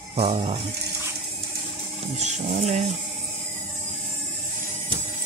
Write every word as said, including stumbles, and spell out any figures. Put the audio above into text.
Помешали.